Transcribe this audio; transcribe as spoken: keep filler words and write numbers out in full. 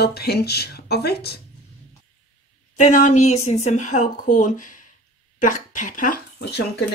Pinch of it. Then I'm using some whole corn black pepper, which I'm going